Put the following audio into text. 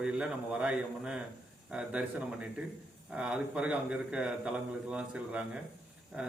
கோயிலில் நம்ம வராகி அம்மனை தரிசனம் பண்ணிட்டு அதுக்கு பிறகு அங்கே இருக்க தலங்களுக்கெல்லாம் செல்கிறாங்க.